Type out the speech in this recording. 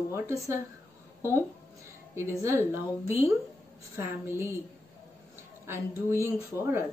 What is a home? It is a loving family and doing for others.